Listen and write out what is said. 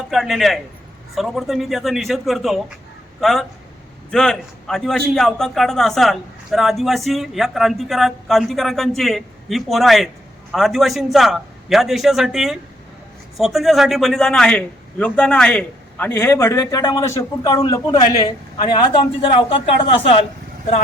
काढलेले आहे. सर्वप्रथम मी त्याचा निषेध करतो का जर आदिवासी या अवकात काढत असाल तर आदिवासी ह्या क्रांतिकारकांचे ही पोरं आहेत. आदिवासींचा या देशासाठी स्वातंत्र्यासाठी बलिदान आहे, योगदान आहे आणि हे भडवे त्या टायमाला शेपूट काढून लपून राहिले आणि आज आमची जर अवकात काढत असाल तर.